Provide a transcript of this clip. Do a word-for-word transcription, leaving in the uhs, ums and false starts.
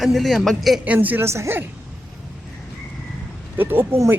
Nila yan, mag-e-end sila sa hell. Totoo pong may